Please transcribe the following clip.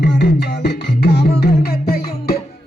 மரச்சோலைக்கு தாவுகள் மெத்தையுண்டு.